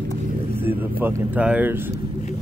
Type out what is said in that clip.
You see the fucking tires.